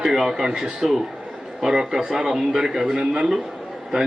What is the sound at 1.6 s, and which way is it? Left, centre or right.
A man's voice, centre.